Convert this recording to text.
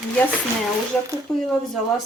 М'ясне вже купила, взяла.